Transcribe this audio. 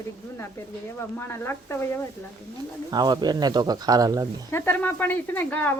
જૂના પહેરવે એવા માણા લાગતા હોય એવા જ લાગે, ન લાગે? આવા પહેરને તો કાંઈક ખારા લાગે. ખેતરમાં પણ ઈ છે ને ગળા.